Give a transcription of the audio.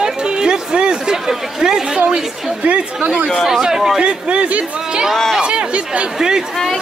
Kit, please. Kit, Kit. No, it's Kit, please. Kit. Kit. Kit.